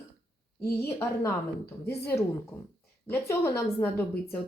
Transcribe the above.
її орнаментом, візерунком. Для цього нам знадобиться.